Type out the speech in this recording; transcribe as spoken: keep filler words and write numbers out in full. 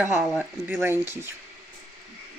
Гала біленький.